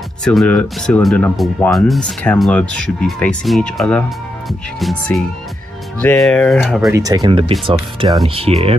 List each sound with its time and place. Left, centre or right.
0.2 s speech: centre
6.9 s speech: centre